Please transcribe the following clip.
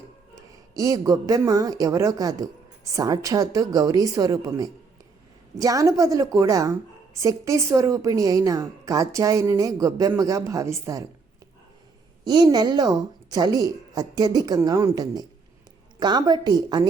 ఈ గొబ్బెమ్మ ఎవరో కాదు, సాక్షాత్తు గౌరీ స్వరూపమే. జానపదులు కూడా శక్తి స్వరూపిణి అయిన కాత్యాయనినే గొబ్బెమ్మగా భావిస్తారు. ఈ నెలలో చలి అత్యధికంగా ఉంటుంది కాబట్టి.